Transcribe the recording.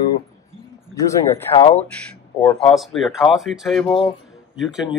Using a couch or possibly a coffee table. You can